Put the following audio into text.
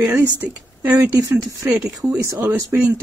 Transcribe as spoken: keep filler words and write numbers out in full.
Realistic. Very different to Fredrik, who is always willing to.